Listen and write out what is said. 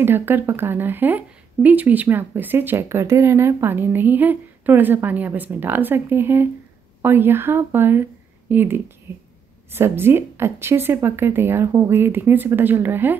ढककर पकाना है। बीच बीच में आपको इसे चेक करते रहना है, पानी नहीं है, थोड़ा सा पानी आप इसमें डाल सकते हैं। और यहाँ पर ये देखिए सब्ज़ी अच्छे से पककर तैयार हो गई है, दिखने से पता चल रहा है।